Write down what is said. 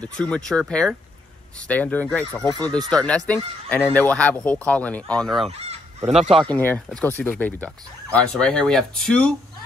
The two mature pair stay and doing great. So hopefully they start nesting and then they will have a whole colony on their own. But enough talking here. Let's go see those baby ducks. All right, so right here we have two